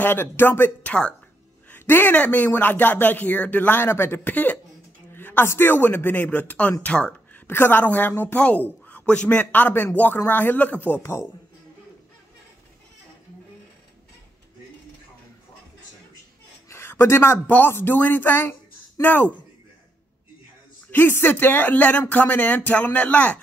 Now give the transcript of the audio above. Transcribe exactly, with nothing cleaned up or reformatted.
Had to dump it tarp. Then that mean when I got back here to line up at the pit, I still wouldn't have been able to untarp because I don't have no pole, which meant I'd have been walking around here looking for a pole. But did my boss do anything? No. He sit there and let him come in there and tell him that lie.